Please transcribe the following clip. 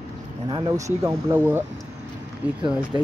And I know she gonna blow up because they